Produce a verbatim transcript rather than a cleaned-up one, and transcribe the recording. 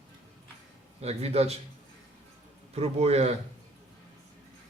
Jak widać, próbuję.